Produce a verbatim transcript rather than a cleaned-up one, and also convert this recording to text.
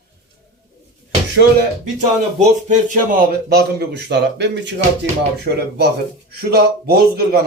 Şöyle bir tane boz perçem abi. Bakın bir kuşlara. Ben bir çıkartayım abi, şöyle bir bakın. Şu da boz kırgan.